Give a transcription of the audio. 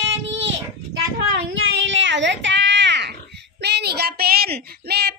นี่กะท้องใหญ่แล้วเด้อจ้า แม่นี่ก็เป็นแม่